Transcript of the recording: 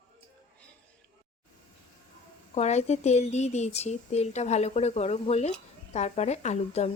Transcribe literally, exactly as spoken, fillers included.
কড়াইতে তেল দিয়ে দিয়েছি, তেলটা ভালো করে গরম হলে তারপরে আলুর দম।